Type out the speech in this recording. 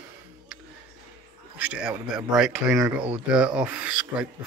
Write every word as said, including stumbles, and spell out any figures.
Washed it out with a bit of brake cleaner, got all the dirt off, scraped the